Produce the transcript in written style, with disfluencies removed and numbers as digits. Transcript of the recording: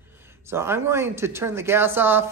So I'm going to turn the gas off.